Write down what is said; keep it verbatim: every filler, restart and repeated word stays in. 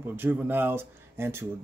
Of juveniles and to